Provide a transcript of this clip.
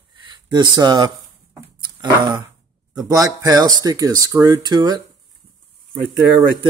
This the black Palstick is screwed to it, right there, right